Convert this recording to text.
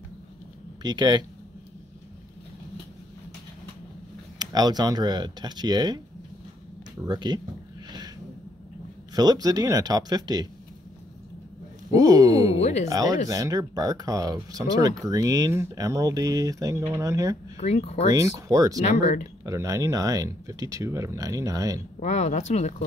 PK. Alexandre Texier, rookie. Philip Zadina, top 50. Ooh, what is Alexander Barkov. Some sort of green emeraldy thing going on here. Green quartz. Green quartz. Numbered. Out of 99. 52 out of 99. Wow, that's one of the coolest.